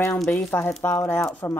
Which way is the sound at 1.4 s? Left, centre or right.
Left.